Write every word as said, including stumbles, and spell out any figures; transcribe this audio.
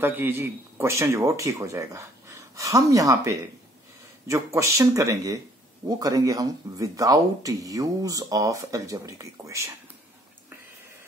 कि जी क्वेश्चन जो है वो ठीक हो जाएगा। हम यहां पे जो क्वेश्चन करेंगे वो करेंगे हम without use of algebraic equation.